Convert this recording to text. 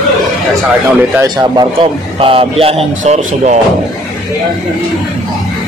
Sakay na ulit tayo sa barko, pabiyaheng Sorsogon.